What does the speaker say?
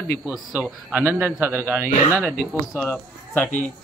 दीपोत्सव आनंदाने साजरा करा आणि येणाऱ्या दीपोत्सवासाठी.